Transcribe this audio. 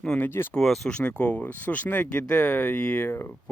Ну, не дискову, а сушникову. Сушник іде і.